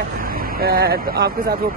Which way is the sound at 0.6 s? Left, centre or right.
Right.